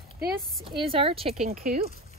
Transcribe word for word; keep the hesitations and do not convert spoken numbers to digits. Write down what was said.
This is our chicken coop.